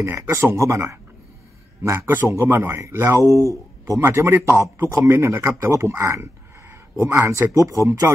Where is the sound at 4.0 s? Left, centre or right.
Right.